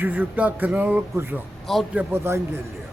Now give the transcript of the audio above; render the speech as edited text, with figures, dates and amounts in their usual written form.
Çocuklar Kınalı Kuzu altyapıdan geliyor.